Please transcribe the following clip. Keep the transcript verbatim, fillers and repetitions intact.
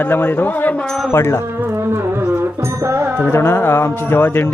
बदल्यामध्ये तो पडला. तर मित्रांनो, आमची जेव्हा दिंडी.